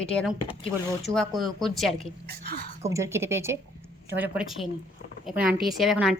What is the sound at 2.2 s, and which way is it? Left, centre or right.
Speech, right.